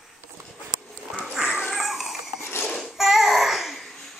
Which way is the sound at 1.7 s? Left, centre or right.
Centre.